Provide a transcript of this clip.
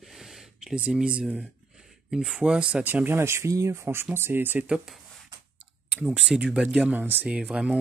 Je les ai mises une fois, ça tient bien la cheville, franchement c'est top. Donc c'est du bas de gamme, hein, c'est vraiment.